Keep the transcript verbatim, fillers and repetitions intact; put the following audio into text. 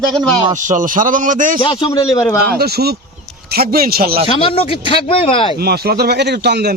দেখেন ভাই। মাশাআল্লাহ, সারা বাংলাদেশ cash on delivery ভাই। দাম দর সুযোগ থাকবে ইনশাআল্লাহ। সামান্য কি থাকবেই ভাই। মাশাআল্লাহ ভাই, এটা একটু টান দেন।